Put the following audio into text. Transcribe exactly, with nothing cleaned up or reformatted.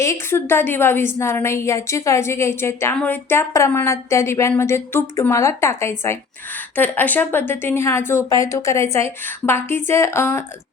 एकसुद्धा दिवा विझणार नाही याची काळजी घ्यायची आहे. त्यामुळे त्या प्रमाणात त्या दिव्यांमध्ये तूप तुम्हाला टाकायचं आहे. तर अशा पद्धतीने हा जो उपाय तो करायचा आहे. बाकीचे.